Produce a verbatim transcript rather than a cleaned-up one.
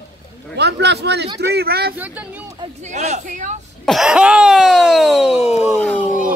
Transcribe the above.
One plus one is three, ref. You're the new Xavier Chaos. Oh!